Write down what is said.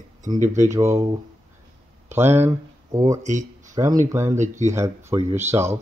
Individual plan or a family plan that you have for yourself.